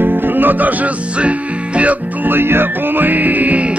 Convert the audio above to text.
Но даже светлые умы.